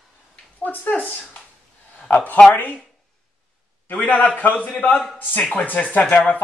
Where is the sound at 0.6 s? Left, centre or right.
Left.